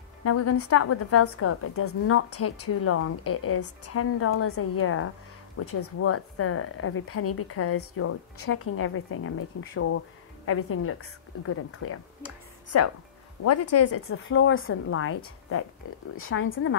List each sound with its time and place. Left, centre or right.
0.2 s a woman's voice: left